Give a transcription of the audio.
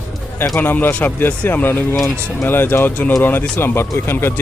এখন আমরা সাপ দিয়েছি, আমরা নবীগঞ্জ মেলায় যাওয়ার জন্য রওনা দিয়েছিলাম, বাট ওইখানকার যে